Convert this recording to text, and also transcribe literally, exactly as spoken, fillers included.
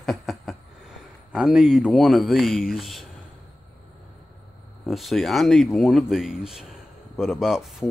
I need one of these. Let's see, I need one of these, but about four.